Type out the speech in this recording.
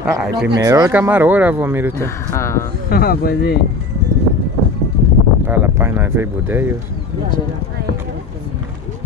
Ay, primero el camarógrafo, mire usted. Ah, pues sí. Para la página de Facebook de ellos.